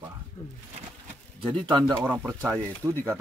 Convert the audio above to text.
Jadi tanda orang percaya itu dikatakan.